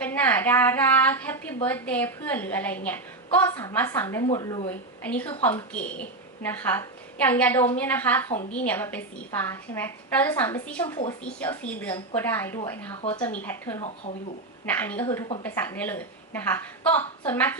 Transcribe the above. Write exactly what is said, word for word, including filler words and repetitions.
เป็นหน้าดารา Happy Birthday เพื่อนหรืออะไรเงี้ย ก็สามารถสั่งได้หมดเลย อันนี้คือความเก๋นะคะ อย่างยาดมเนี่ยนะคะของดีเนี่ยมันเป็นสีฟ้าใช่ไหม เราจะสั่งเป็นสีชมพู สีเขียว สีเหลืองก็ได้ด้วยนะคะเขาจะมีpattern ของเขาอยู่นะ อันนี้ก็คือทุกคนไปสั่งได้เลยนะคะ ก็ส่วนมากที่